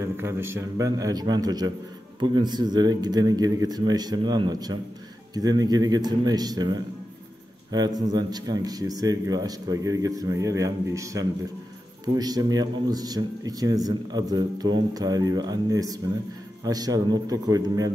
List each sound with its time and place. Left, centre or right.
0.2 s a man's voice: centre